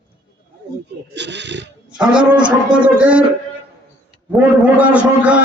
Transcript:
সাধারণ সম্পাদকের মোট ভোটার সংখ্যা।